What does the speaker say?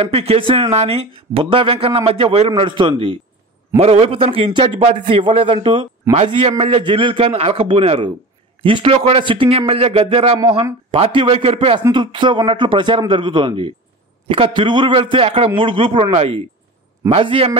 MP Kesineni Nani, Buddha Venkanna మధ్య వైరం నడుస్తోంది. మరోవైపు తనకు ఇన్ఛార్జ్ బాధ్యత ఇవ్వలేదంటూ మాజీ ఎమ్మెల్యే జలీల్ ఖాన్ అలకబూనారు. ఈస్ట్లో కూడా sitting MLA Gadde Rammohan party వైఖరిపై అసంతృప్తితో ఉన్నట్లు ప్రచారం జరుగుతోంది. ఇక తిరువూరు వెళ్తే అక్కడ 3 గ్రూపులున్నాయి. మాజీ ఎమ్మెల్యే.